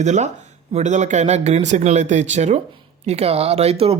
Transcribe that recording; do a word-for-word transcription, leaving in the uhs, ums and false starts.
నిధుల విడుదలకైనా green signal అయితే ఇచ్చారు. ఇక రైతులు.